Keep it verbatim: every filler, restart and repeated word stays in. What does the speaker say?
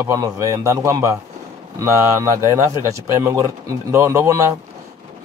Fhano Venḓa, ndi khou amba na na gai na Afrika Tshipembe, ngori ndo ndo vhona.